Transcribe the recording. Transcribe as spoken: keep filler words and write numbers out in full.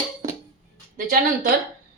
त्याच्यानंतर.